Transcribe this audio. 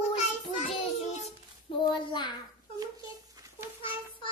Por Jesus molar.